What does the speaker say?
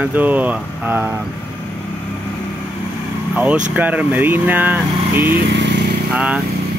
A Oscar Medina y a